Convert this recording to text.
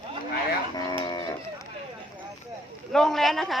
ลงแล้วนะคะ